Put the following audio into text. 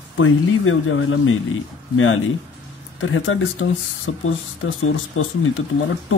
पहिली वेव ज्या वेळेला मिळाली, तर ह्याचा डिस्टन्स सपोज त्या सोर्सपासून इथं तुम्हाला टू.